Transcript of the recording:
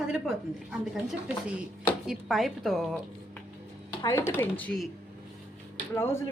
కదిలిపోతుంది. అందుకని చెప్పేసి ఈ పైప్తో హైట్ పెంచి బ్లౌజులు.